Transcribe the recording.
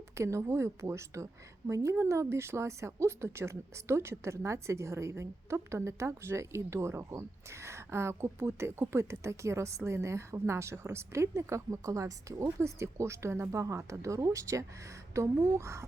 Новою поштою. Мені вона обійшлася у 114 гривень, тобто не так вже і дорого. Купити такі рослини в наших розплідниках в Миколаївській області коштує набагато дорожче, тому